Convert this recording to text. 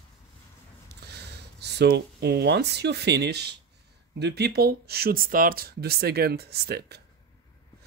So once you finish, the people should start the second step.